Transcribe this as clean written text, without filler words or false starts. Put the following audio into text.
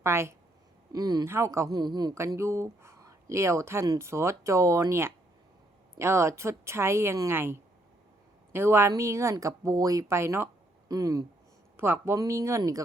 ไป เฮาก็ฮู้ๆ กันอยู่ แล้วท่าน สจ. เนี่ย ชดใช้ยังไง หรือว่ามีเงินก็โปรยไปเนาะ พวกบ่มีเงินนี่ก็